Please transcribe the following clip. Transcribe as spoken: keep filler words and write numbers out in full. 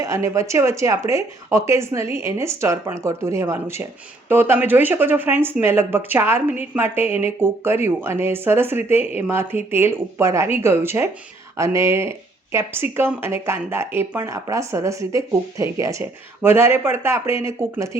અને વચ્ચે વચ્ચે આપણે ઓકેઝનલી એને સ્ટર પણ કરતું રહેવાનું છે. તો તમે જોઈ શકો છો ફ્રેન્ડ્સ, મેં લગભગ ચાર મિનિટ માટે એને કૂક કર્યું અને સરસ રીતે એમાંથી તેલ ઉપર આવી ગયું છે અને કેપ્સિકમ અને કાંદા એ પણ આપણા સરસ રીતે કૂક થઈ ગયા છે. વધારે પડતા આપણે એને કૂક નથી.